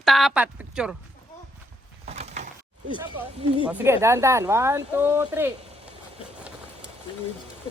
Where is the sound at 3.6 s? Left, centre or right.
Centre.